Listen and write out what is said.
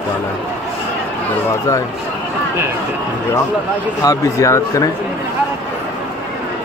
दरवाज़ा है, आप भी ज़ियारत करें।